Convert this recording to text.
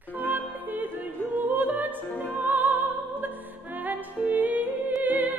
Come hither, you that love, and hear.